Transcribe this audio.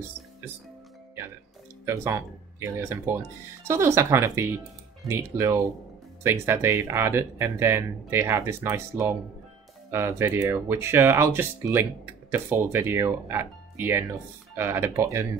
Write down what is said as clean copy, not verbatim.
Just, yeah, those aren't nearly as important. So those are kind of the neat little things that they've added, and then they have this nice long video, which I'll just link the full video at the end of at the bottom.